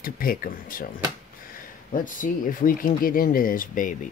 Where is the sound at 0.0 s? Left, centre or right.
Left.